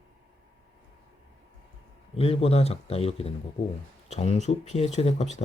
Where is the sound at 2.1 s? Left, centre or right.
Left.